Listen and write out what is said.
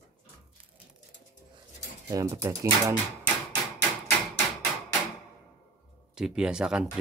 Ayam pedaging kan dibiasakan.